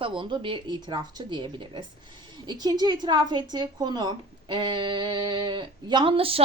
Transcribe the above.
Savunduğu bir itirafçı diyebiliriz. İkinci itiraf ettiği konu yanlış.